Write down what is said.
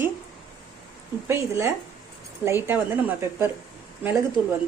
இப்போ இதில் லைட்டாக வந்து நம்ம பெப்பர் மிளகுத்தூள் வந்து.